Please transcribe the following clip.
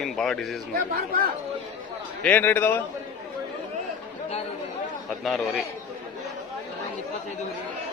ಭಾಳ ಡಿಸೀಸ್ ನೋಡಿ. ಏನು ರೇಟ್ ಇದಾವ? 16.5.